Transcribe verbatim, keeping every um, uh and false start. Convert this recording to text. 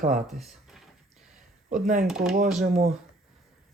Одненько ложимо.